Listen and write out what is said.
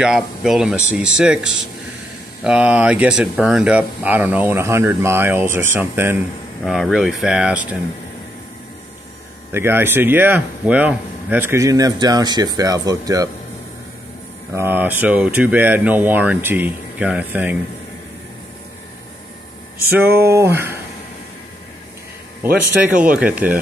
Shop built him a C6. I guess it burned up, I don't know, in 100 miles or something, really fast. And the guy said, yeah, well, that's because you didn't have downshift valve hooked up. So too bad, no warranty kind of thing. So let's take a look at this.